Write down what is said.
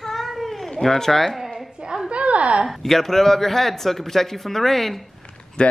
You want to try? It's your umbrella. You got to put it above your head so it can protect you from the rain.